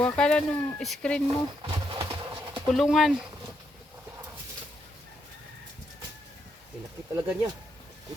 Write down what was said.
Kuha ka na nung screen mo. Kulungan. Laki talaga niya.